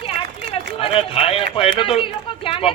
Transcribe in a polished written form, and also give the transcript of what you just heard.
આટલી રજૂઆત અરે થાય, પણ એટલે તો લોકો ધ્યાન.